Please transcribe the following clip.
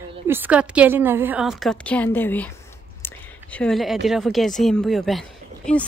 Üst kat gelin evi, alt kat kendi evi. Şöyle etrafı gezeyim buyo ben.